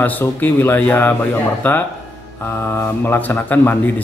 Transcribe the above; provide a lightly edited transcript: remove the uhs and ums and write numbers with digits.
Masuki wilayah Bayu Amerta, melaksanakan mandi di